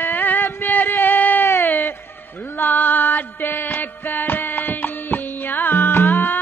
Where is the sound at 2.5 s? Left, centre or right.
Left.